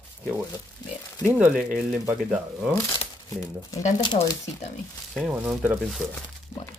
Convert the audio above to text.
Qué bueno. Bien. Lindo el empaquetado, ¿no? Lindo. Me encanta esta bolsita a mí. Sí, bueno, no te la pienso dar. Bueno.